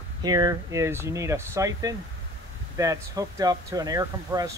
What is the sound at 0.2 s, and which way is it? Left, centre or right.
Speech, centre.